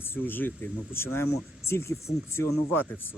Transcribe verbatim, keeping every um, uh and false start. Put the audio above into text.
Жити, ми починаємо тільки функціонувати в